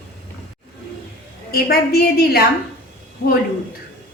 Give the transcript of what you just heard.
এবার দিয়ে দিলাম হলুদ।